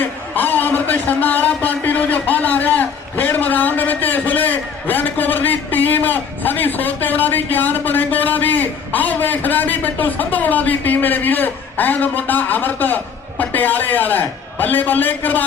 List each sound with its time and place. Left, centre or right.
0.0 s a man's voice: left